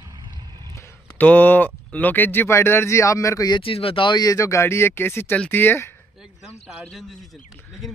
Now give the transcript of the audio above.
तो लोकेश जी पाटीदार जी, आप मेरे को ये चीज़ बताओ, ये जो गाड़ी है कैसी चलती है? एकदम टार्जन जैसी चलती है, लेकिन।